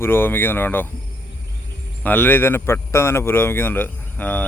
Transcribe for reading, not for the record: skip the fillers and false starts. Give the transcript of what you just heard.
പുരോഗമിക്കുന്നുണ്ട് കണ്ടോ. നല്ല രീതിയിൽ തന്നെ പെട്ടെന്ന് തന്നെ പുരോഗമിക്കുന്നുണ്ട്.